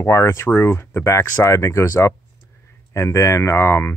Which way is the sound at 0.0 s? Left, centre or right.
Left.